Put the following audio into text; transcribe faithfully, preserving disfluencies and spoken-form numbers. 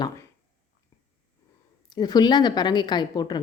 இது ஃபுல்லாக அந்த பரங்கிக்காய் போட்டுருங்க.